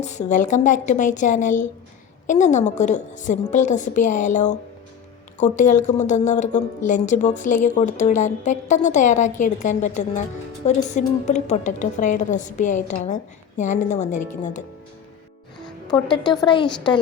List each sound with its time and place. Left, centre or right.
0.0 s a woman's voice: left
16.2 s a woman's voice: centre